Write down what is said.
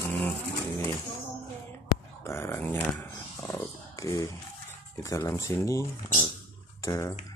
Ini barangnya. Oke, di dalam sini ada.